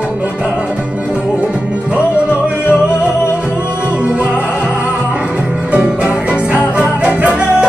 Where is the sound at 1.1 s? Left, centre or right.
Centre.